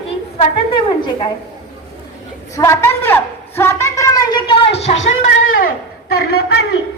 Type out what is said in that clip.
की स्वातंत्र्य म्हणजे काय? स्वातंत्र्य म्हणजे केवळ शासन बदलणे नव्हे, तर लोकांनी.